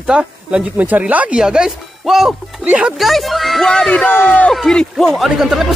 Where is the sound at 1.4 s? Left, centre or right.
Centre.